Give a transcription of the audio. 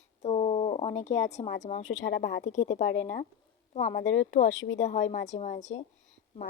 তো অনেকে আছে মাছ মাংস ছাড়া ভাতই খেতে পারে না, তো আমাদেরও একটু অসুবিধা হয় মাঝে মাঝে।